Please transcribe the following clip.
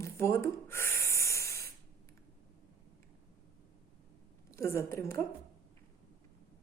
Воду. Затримка.